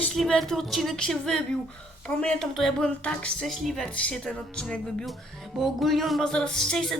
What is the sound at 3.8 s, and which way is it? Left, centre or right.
Speech, left.